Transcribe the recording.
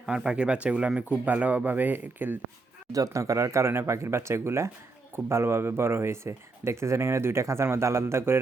আমার পাখির বাচ্চাগুলো আমি খুব ভালোভাবে যত্ন করার কারণে পাখির বাচ্চাগুলা খুব ভালোভাবে বড় হয়েছে। দেখতেছেন এখানে দুইটা খাঁচার মধ্যে আলাদা আলাদা করে।